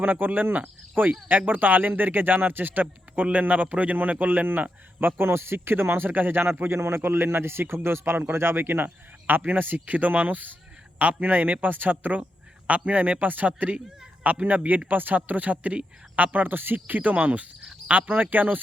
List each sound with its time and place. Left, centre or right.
0.0 s speech: right
2.8 s a man's voice: right
4.9 s a man's voice: right
9.8 s speech: right